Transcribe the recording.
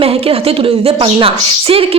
মেহেকের হাতে তুলে দিতে পারে না। সে।